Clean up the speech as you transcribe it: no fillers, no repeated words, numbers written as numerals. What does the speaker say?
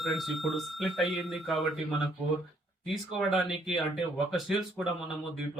Friends, ఇప్పుడు split అయ్యింది కాబట్టి మనకు తీసుకోవడానికి అంటే ఒక షేర్స్ కూడా మనము దీంట్లో.